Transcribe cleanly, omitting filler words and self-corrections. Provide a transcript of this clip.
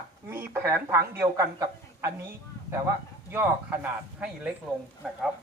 มีแผนผังเดียวกันกับอันนี้ แต่ว่าย่อขนาดให้เล็กลงนะครับ